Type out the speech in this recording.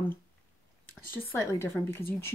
It's just slightly different because you